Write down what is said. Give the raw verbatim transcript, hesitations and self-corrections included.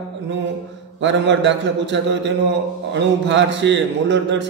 વારંવાર દાખલા પૂછાતો હોય તો એનો અણુભાર છે, મોલર દળ.